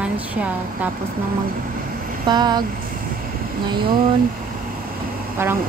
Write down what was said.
Siya. Tapos nang magpag ngayon, parang.